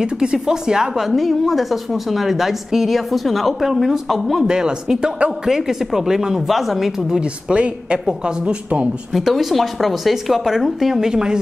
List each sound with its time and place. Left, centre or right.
0.0 s speech: centre
1.0 s a woman's voice: centre
3.6 s a woman's voice: centre
4.4 s speech: centre
7.0 s a woman's voice: centre
9.1 s a woman's voice: centre